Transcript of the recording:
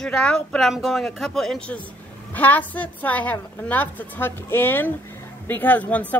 Out, but I'm going a couple inches past it so I have enough to tuck in, because when